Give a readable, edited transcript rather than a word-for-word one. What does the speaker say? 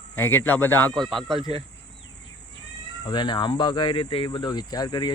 અહીં કેટલા બધા આંકલ પાકલ છે. હવે એને આંબા કઈ રીતે એ બધો વિચાર કરીએ.